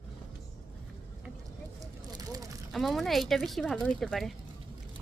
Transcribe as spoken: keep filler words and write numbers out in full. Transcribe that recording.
আমার মনে হয় এইটা বেশি ভালো হইতে পারে।